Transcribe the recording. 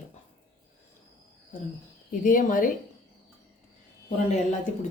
பாருங்க, இதே மாதிரி உருண்டை எல்லாத்தையும் பிடிச்சி.